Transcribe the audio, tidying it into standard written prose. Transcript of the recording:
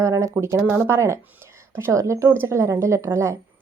പറയണത് കുടിക്കണം എന്നാണ് പറയണത്. പക്ഷേ 1 ലിറ്റർ കുടിച്ചിട്ടല്ല, 2 ലിറ്റർ അല്ലേ.